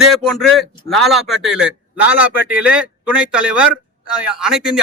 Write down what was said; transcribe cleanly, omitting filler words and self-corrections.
இதே போன்று லாலாப்பேட்டையிலே துணைத் தலைவர் அனைத்து இந்திய